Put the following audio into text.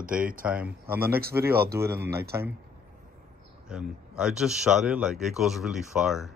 Daytime. On the next video, I'll do it in the nighttime. And I just shot it, like it goes really far.